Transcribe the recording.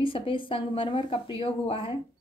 सफ़ेद संगमरमर का प्रयोग हुआ है।